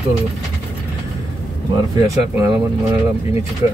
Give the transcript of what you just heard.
Betul. Luar biasa pengalaman malam ini juga.